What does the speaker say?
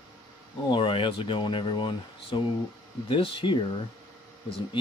Alright, how's it going, everyone? So this here is an